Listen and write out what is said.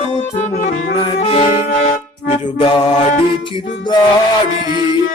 తిరుగాడి తిరుగాడి.